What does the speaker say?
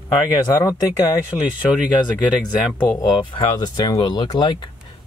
Alright guys, I don't think I actually showed you guys a good example of how the steering wheel looked like.